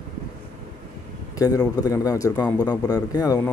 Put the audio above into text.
கேஜில் விட்றதுக்காண்டி தான் வச்சுருக்கோம். 50 ரூபா புறா இருக்குது. அதை ஒன்றும்.